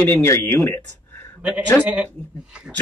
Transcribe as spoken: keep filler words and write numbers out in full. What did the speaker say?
In your unit. Just.